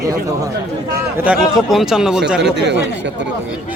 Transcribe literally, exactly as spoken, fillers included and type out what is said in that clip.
এটা এক লক্ষ পঞ্চান্ন বলছে, এক লক্ষ। সত্তর।